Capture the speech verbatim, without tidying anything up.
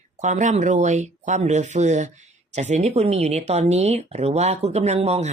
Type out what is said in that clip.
ความร่ำรวย ความเหลือเฟือ จากสิ่งที่คุณมีอยู่ในตอนนี้ หรือว่าคุณกำลังมองหา